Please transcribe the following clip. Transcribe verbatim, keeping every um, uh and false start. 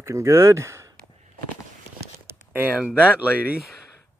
Looking good. And that lady